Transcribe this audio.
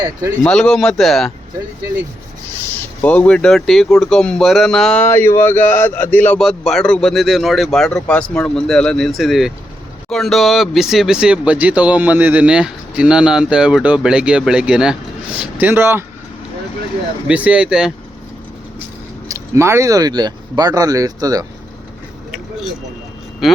ಮಲ್ಗೋ ಮತ್ತೆ. ಚಳಿ ಚಳಿ. ಹೋಗ್ಬಿಟ್ಟು ಟೀ ಕುಡ್ಕೊಂಬರೋಣ. ಇವಾಗ ಆದಿಲಾಬಾದ್ ಬಾರ್ಡ್ರಿಗೆ ಬಂದಿದ್ದೀವಿ ನೋಡಿ. ಬಾರ್ಡ್ರ್ ಪಾಸ್ ಮಾಡಿ ಮುಂದೆ ಎಲ್ಲ ನಿಲ್ಸಿದೀವಿ. ಕೊಂಡು ಬಿಸಿ ಬಿಸಿ ಬಜ್ಜಿ ತೊಗೊಂಬಂದಿದ್ದೀನಿ, ತಿನ್ನೋಣ ಅಂತ ಹೇಳ್ಬಿಟ್ಟು. ಬೆಳಗ್ಗೆ ಬೆಳಗ್ಗೆನೆ ತಿನ್ರೋ, ಬಿಸಿ ಐತೆ. ಮಾಡಿದವ್ರು ಇಲ್ಲಿ ಬಾರ್ಡ್ರಲ್ಲಿ ಇರ್ತದೆ.